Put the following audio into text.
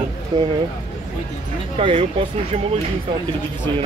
Uhum. Cara, eu posto no Gemologia então, aquele videozinho, né?